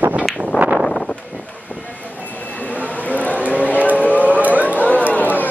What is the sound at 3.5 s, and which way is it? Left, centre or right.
Music, left.